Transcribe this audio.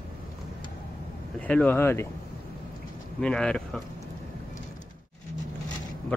الحلوة هذه مين عارفها؟